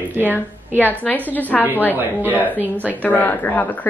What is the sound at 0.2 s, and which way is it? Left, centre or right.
Speech, left.